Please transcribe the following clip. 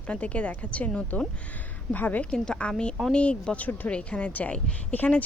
আপনাদেরকে দেখাচ্ছে নতুন ভাবে, কিন্তু আমি অনেক বছর ধরে এখানে যাই। এখানে।